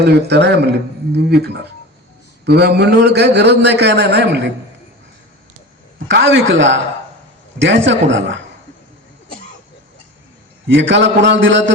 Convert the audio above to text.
विकता? नाही म्हणले, मी विकणार. तुम्ही म्हणलं काय गरज नाही, काय नाही. नाही म्हणले, का विकला? द्यायचा कोणाला? एकाला कोणाला दिला तर.